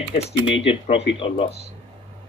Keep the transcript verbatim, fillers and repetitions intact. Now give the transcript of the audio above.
Estimated profit or loss.